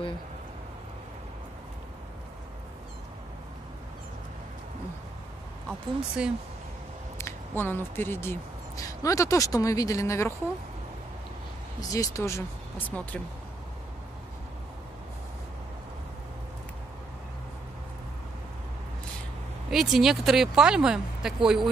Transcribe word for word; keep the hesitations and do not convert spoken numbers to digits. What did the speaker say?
Опунции. Вон оно впереди. Ну, это то, что мы видели наверху. Здесь тоже посмотрим. Видите, некоторые пальмы такой.